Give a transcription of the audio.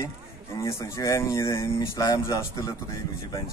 Nie sądziłem, nie myślałem, że aż tyle tutaj ludzi będzie.